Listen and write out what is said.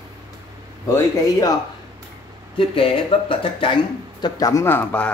Với cái thiết kế rất là chắc chắn là và.